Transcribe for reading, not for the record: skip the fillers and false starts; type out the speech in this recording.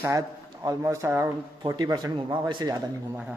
शायद almost around 40% घूमा, वैसे ज़्यादा नहीं घूमा था।